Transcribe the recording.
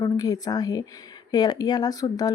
घ्यायचा आहे. यालासुद्धा.